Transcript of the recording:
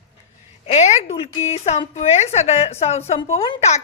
एक डुलकी संपवेल सगळं, संपवून टाक.